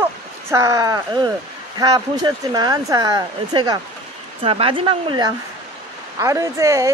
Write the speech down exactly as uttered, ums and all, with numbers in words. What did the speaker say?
자, 어, 다 보셨지만, 자, 제가 자, 마지막 물량 아르제.